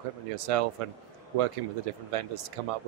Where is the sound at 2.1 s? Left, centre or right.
Right.